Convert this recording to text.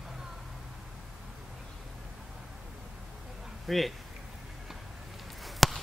3-8.